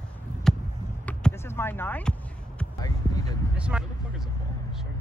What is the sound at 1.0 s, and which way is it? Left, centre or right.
Basketball bounce, centre.